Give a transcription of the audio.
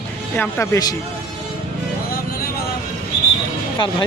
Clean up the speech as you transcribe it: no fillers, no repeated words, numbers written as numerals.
এই আমটা বেশি। কার ভাই?